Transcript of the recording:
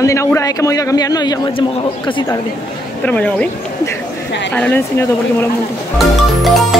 De inaugurar es que hemos ido a cambiarnos y ya hemos llegado casi tarde. Pero hemos llegado bien. Ahora lo enseño todo porque mola un montón.